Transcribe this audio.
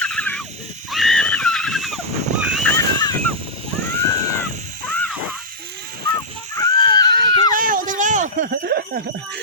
ถึงแล้ว ถึงแล้ว